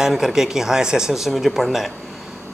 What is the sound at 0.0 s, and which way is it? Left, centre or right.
Speech, centre.